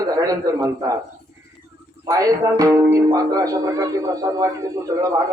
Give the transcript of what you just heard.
झाल्यानंतर म्हणतात, पायसदान तीन पात्र अशा प्रकारचे प्रसाद वाटले, तो सगळा भाग.